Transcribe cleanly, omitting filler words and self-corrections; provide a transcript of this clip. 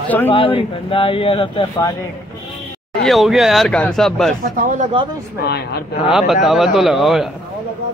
ये हो गया यार खान साहब बस। पतावा लगा दो इसमें। हाँ यार, हाँ पतावा तो लगाओ यार।